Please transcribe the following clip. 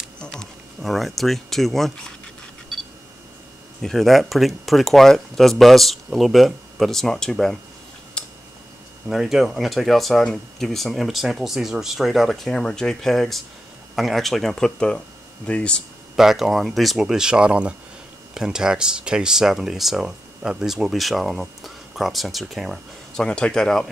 All right, 3, 2, 1. You hear that? Pretty quiet. It does buzz a little bit, but it's not too bad. And there you go. I'm going to take it outside and give you some image samples. These are straight out of camera JPEGs. I'm actually going to put these back on. These will be shot on the Pentax K70, so these will be shot on the crop sensor camera. So I'm going to take that out.